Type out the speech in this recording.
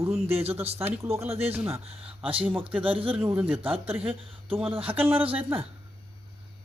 निवडून द्यायचं तर स्थानिक लोकांना द्यायचं ना. अशी मक्तेदारी जर निवडून देतात तर हे तुम्हाला हकलणारच आहेत ना.